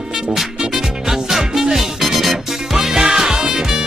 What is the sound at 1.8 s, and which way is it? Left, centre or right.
Music, centre.